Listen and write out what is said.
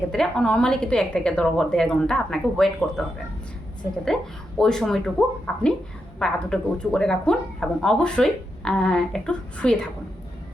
সেক্ষেত্রে নর্মালি কিন্তু 1 থেকে 1.5 ঘন্টা আপনাকে ওয়েট করতে হবে। সেক্ষেত্রে ওই সময়টুকু আপনি পা দুটোকে উঁচু করে রাখুন এবং অবশ্যই একটু শুয়ে থাকুন।